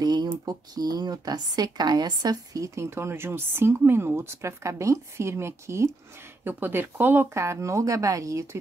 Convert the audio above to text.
Um pouquinho, tá? Secar essa fita em torno de uns 5 minutos pra ficar bem firme aqui, eu poder colocar no gabarito e